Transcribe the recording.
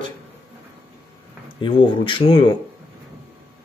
Его вручную.